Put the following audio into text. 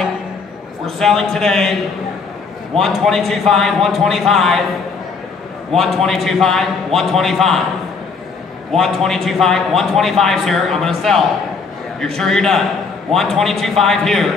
We're selling today 122.5, 125, 122.5, 125, 122.5, 125, sir. I'm going to sell. You're sure you're done? 122.5 here.